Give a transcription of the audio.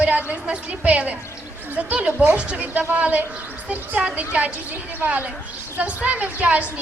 Порядних з нас ліпили, за ту любов, що віддавали, серця дитячі зігрівали. За все ми вдячні.